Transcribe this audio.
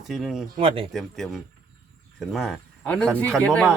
41 งวดนี้ เต็มเต็มๆขึ้นมา เอา147 คันบ่มา